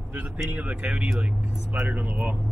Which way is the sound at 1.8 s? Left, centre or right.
Right.